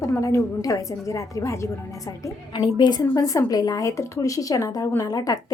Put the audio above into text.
पण मला निवडून ठेवायचं, म्हणजे रात्री भाजी बनवण्यासाठी. आणि बेसन पण संपलेलं आहे, तर थोडीशी चणा डाळ उन्हाला टाकते.